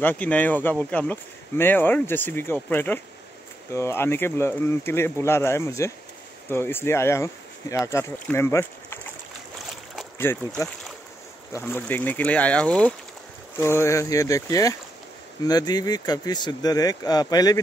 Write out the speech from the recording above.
कि नहीं होगा बोल के हम लोग, मैं और जेसीबी के ऑपरेटर तो आने के लिए बुला रहा है मुझे, तो इसलिए आया हूँ। यहाँ का मेंबर जयपुर का, तो हम लोग देखने के लिए आया हूँ। तो ये देखिए नदी भी काफ़ी सुंदर है, पहले भी।